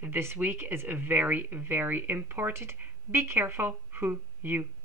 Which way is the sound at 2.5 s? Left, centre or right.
Right.